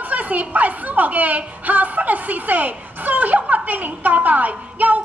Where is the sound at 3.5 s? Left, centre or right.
Right.